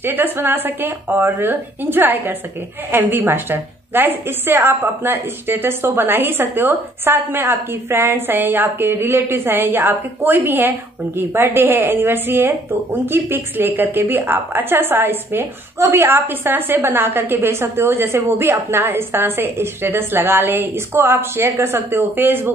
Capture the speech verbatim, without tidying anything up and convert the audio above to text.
Status बना सकें और इंजॉय कर सकें। MV master guys, इससे आप अपना स्टेटस तो बना ही सकते हो, साथ में आपकी फ्रेंड्स हैं या आपके रिलेटिव्स हैं या आपके कोई भी हैं, उनकी बर्थडे है, एनिवर्सरी है, तो उनकी पिक्स लेकर के भी आप अच्छा सा इसमें को भी आप इस तरह से बना करके भेज सकते हो, जैसे वो भी अपना इस तरह से स्टेटस लगा लें। इसको आप शेयर कर सकते हो फेसबुक।